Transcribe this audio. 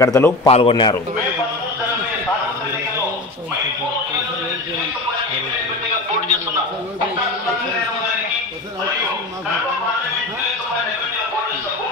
కార్యకర్తలు పాల్గొన్నారు.